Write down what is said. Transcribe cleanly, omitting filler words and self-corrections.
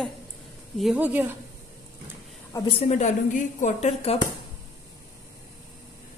ये हो गया। अब इसमें मैं डालूंगी 1/4 कप।